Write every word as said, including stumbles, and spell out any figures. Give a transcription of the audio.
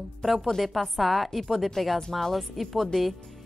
Para eu poder passar e poder pegar as malas e poder.